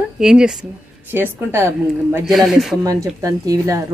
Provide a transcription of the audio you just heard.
ఏం చేస్తున్నావు? చేసుకుంటా, మధ్యలో వేసుకోమని చెప్తాను టీవీలో.